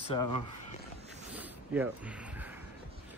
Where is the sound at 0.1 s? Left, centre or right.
Centre.